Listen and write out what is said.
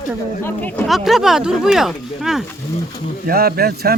Akraba dur bu ya. Ha. Ya ben sen.